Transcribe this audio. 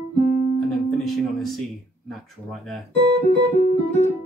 And then finishing on a C natural right there.